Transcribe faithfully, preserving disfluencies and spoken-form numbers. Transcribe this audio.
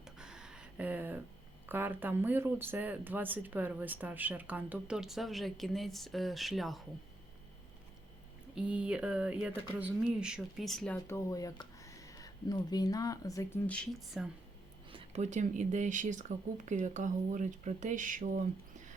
Е, Карта миру — це двадцять перший старший аркан, тобто це вже кінець е, шляху. І е, я так розумію, що після того, як, ну, війна закінчиться, потім іде шістка кубків, яка говорить про те, що.